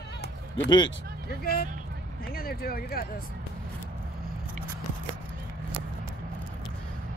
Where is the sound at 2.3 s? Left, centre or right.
Left.